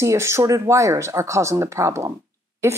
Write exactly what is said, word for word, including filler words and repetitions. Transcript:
See if shorted wires are causing the problem. If